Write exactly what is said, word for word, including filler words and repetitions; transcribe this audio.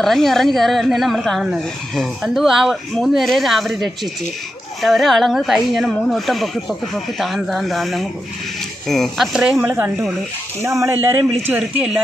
ഇറങ്ങി ഇറങ്ങി കയറി വരുന്നതാണ് നമ്മൾ കാണുന്നത്. എന്തോ ആ മൂന്ന് പേരെ അവർ രക്ഷിച്ച്. ഒരാളങ്ങ് കൈ ഇങ്ങനെ മൂന്ന് വട്ടം പൊക്കി പൊക്കി പൊക്കി താന്ന് താന്ന് താന്നങ്ങ് പോയി. അത്രയും നമ്മൾ കണ്ടോളൂ. പിന്നെ നമ്മളെല്ലാവരെയും വിളിച്ചു വരുത്തി. എല്ലാ.